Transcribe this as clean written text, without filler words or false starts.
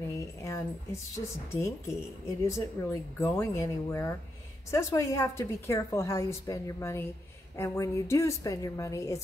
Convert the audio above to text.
And it's just dinky. It isn't really going anywhere. So that's why you have to be careful how you spend your money. And when you do spend your money, it's